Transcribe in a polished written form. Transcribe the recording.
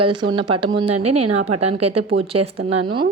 కలిసి ఉన్న పటం ఉందండి. నేను ఆ పటానికి అయితే పూజ చేస్తున్నాను.